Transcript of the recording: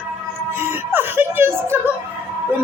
Ay, Diyos ko.